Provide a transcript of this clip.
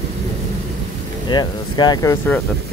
Yeah, the Skycoaster at the